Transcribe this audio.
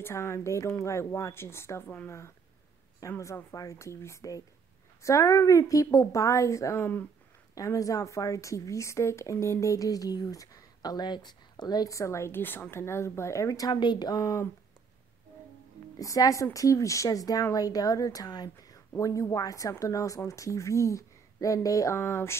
Time they don't like watching stuff on the Amazon Fire TV Stick. So I remember people buy Amazon Fire TV Stick and then they just use Alexa like do something else. But every time they the Samsung TV shuts down, like the other time when you watch something else on TV, then they